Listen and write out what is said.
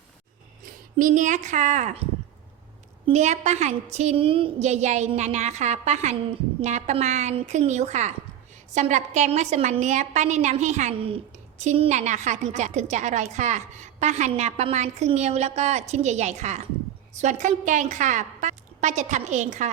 มีเนื้อค่ะ เนื้อป้าหั่นชิ้นใหญ่ๆหนาๆค่ะป้าหั่นหนาประมาณครึ่งนิ้วค่ะ สำหรับแกงมัสมั่นเนื้อป้าแนะนำให้หั่นชิ้นหนาๆค่ะ ถึงจะอร่อยค่ะ ป้าหั่นหนาประมาณครึ่งนิ้วแล้วก็ชิ้นใหญ่ ๆ ค่ะ ส่วนเครื่องแกงค่ะ ป้าจะทำเองค่ะ